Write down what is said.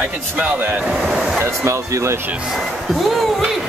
I can smell that. That smells delicious. Woo-wee.